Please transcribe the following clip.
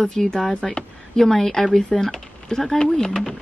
Love you, Dad. Like, you're my everything. Is that guy weeing?